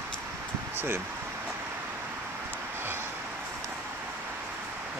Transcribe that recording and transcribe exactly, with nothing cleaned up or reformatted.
See him?